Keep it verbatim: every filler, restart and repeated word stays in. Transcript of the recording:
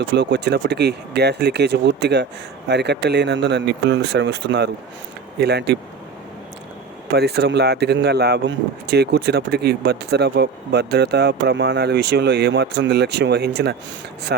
అదుపులోకి వచ్చినప్పటికీ gas leakage పూర్తిగా అరికట్టలేనందున నిపుణులు శ్రమిస్తున్నారు. ఇలాంటి పరిశ్రమలు ఆర్థికంగా లాభం చేకూర్చినప్పటికీ భద్రతా భద్రతా ప్రమాణాల విషయంలో ఏమాత్రం నిర్లక్ష్యం వహించిన.